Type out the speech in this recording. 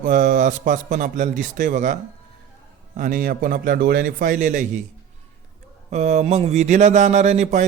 आसपास पण आपल्याला दिसतंय बघा आणि आपण आपल्या डोळ्याने पाहिलेलं आहे. मग विधीला जाणाऱ्यांनी पाय.